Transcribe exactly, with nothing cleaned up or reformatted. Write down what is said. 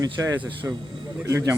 Відмічається, що людям.